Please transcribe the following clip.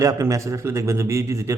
আপনার মেসেজ আসলে দেখবেন যে 20 ডিজিটের।